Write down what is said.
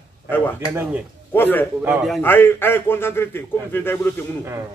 Ayiwa. Diya ɲɛ. Kɔfɛ a ye concentré ten komi fɛn t'a bolo ten minnu.